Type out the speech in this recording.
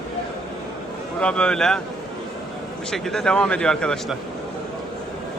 Bura böyle. Bu şekilde devam ediyor arkadaşlar.